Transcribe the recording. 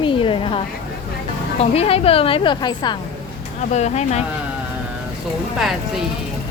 มีเลยนะคะ ของพี่ให้เบอร์ไหมเผื่อใครสั่ง เอาเบอร์ให้ไหม 084